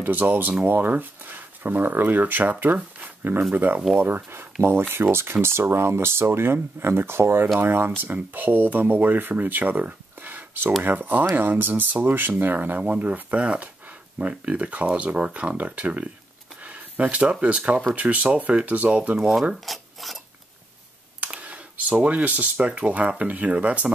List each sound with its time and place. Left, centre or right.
0.0 s speech: right
4.0 s speech: right
19.1 s speech: centre
19.6 s dishes: centre
21.2 s speech: right